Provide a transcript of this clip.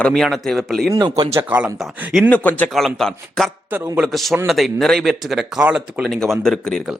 அருமையான தேவைப்பில்லை, இன்னும் கொஞ்ச காலம் தான், இன்னும் கொஞ்ச காலம் தான். கர்த்தர் உங்களுக்கு சொன்னதை நிறைவேற்றுகிற காலத்துக்குள்ள நீங்க வந்திருக்கிறீர்கள்.